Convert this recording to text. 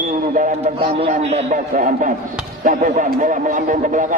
Di dalam pertandingan babak keempat, lakukan bola melambung ke belakang.